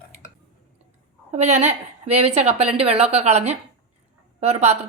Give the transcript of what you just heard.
അപ്പോൾ ഞാൻ വേവിച്ച കപ്പലണ്ടി വെള്ളമൊക്കെ കളഞ്ഞ് വേറൊരു പാത്രത്തിൽ.